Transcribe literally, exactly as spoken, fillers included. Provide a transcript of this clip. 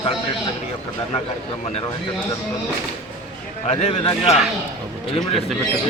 Collectorate దగ్గర ఈ యొక్క ధర్నా కార్యక్రమం నిర్వహించడం జరుగుతుంది. అదేవిధంగా ఎలిమినేషన్.